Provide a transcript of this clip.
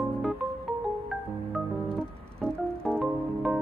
(no speech)